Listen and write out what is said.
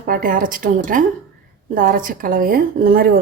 பாட்டி அரைச்சிட்டு வந்துட்டேன். இந்த அரைச்ச கலவையை இந்த மாதிரி ஒரு